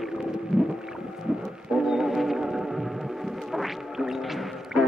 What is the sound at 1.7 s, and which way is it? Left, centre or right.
Music, centre.